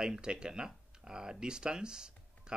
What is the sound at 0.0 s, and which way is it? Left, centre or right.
Speech, centre.